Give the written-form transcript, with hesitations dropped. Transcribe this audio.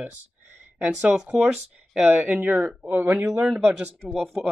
And so, of course, when you learned about just